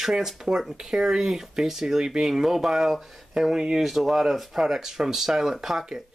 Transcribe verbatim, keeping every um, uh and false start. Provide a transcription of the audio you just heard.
Transport and carry, basically being mobile, and we used a lot of products from Silent Pocket.